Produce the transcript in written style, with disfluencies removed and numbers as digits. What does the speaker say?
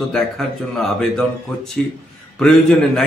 দেখার জন্য আবেদন করছি। প্রয়োজনে।